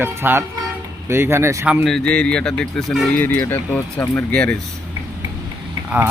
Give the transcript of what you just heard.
ছাদ। তো এইখানে সামনের যে এরিয়াটা দেখতেছেন ওই এরিয়াটা তো হচ্ছে আপনার গ্যারেজ। আর